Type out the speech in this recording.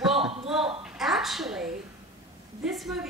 Well, actually, this movie.